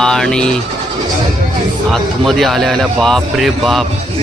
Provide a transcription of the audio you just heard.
आणि आतमध्ये आल्या आल्या बाप रे बाप.